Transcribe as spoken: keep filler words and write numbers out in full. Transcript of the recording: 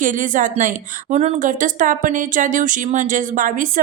केली जात नाही. म्हणून घटस्थापनेच्या दिवशी म्हणजेच बावीस.